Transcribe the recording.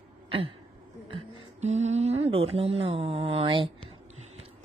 อ่ะ ดูดนมหน่อย